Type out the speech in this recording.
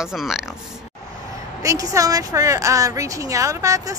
miles. Thank you so much for reaching out about this.